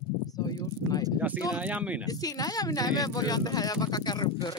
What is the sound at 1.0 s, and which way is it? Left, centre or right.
Speech, centre.